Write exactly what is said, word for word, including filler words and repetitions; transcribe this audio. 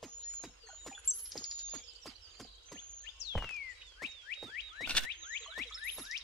(no speech)